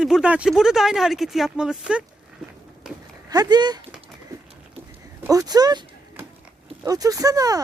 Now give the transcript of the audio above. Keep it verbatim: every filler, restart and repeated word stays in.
Buradan, burada da aynı hareketi yapmalısın. Hadi. Otur. Otursana.